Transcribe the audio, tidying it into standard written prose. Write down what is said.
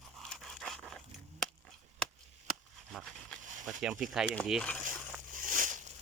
หมัก กระเทียมพริกไทยอย่างดี